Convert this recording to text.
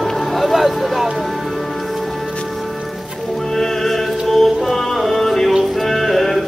Questo pane offerto.